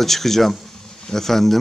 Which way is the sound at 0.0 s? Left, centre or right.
Centre.